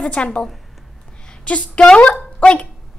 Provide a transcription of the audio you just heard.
The temple. Just go, like,